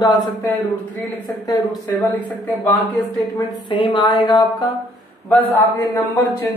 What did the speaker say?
डाल सकते हैं, √3 लिख सकते हैं, √7 लिख सकते हैं, बाकी स्टेटमेंट सेम आएगा आपका, बस आप ये नंबर चेंज।